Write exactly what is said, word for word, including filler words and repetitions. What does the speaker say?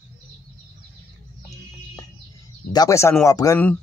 Daprè sa nou aprann.